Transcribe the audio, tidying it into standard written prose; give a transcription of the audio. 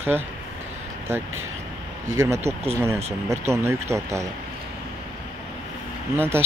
Так 29 million so'm, 1 tonna yuk tortadi. Bundan.